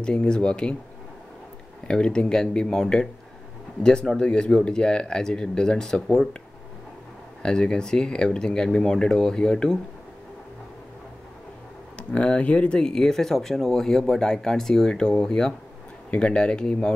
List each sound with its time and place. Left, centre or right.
0.0 s speech: centre
1.9 s speech: centre
7.4 s speech: centre
12.0 s speech: centre